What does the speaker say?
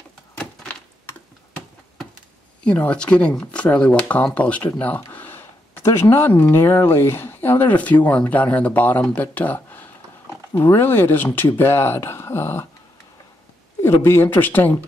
You know, it's getting fairly well composted now. There's not nearly, you know, there's a few worms down here in the bottom, but really it isn't too bad. It'll be interesting.